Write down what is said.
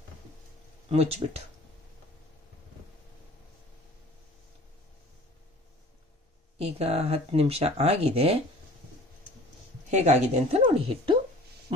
ಮುಚ್ಚಿಬಿಟ್ಟು ಈಗ 10 ನಿಮಿಷ ಆಗಿದೆ. ಹೇಗಾಗಿದೆ ಅಂತ ನೋಡಿ ಹಿಟ್ಟು.